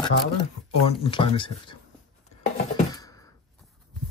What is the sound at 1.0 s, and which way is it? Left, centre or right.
Speech, centre.